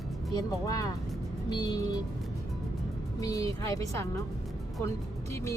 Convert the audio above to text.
เห็นบอกว่า มีใครไปสั่งเนาะคนที่มี